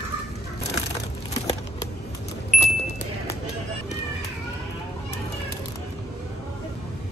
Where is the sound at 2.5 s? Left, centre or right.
Centre.